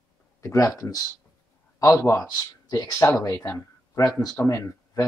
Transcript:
the gravitons outwards. They accelerate them. Gravitons come in.